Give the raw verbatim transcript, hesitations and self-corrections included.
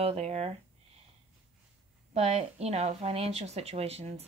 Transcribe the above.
There. But, you know, financial situations.